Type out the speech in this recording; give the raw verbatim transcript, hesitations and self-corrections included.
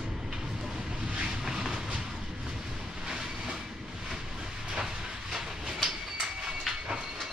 (no speech)